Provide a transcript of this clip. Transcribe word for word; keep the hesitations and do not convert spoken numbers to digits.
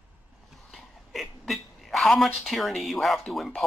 It, the, how much tyranny you have to impose.